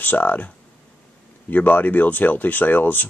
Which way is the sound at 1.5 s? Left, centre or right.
Left.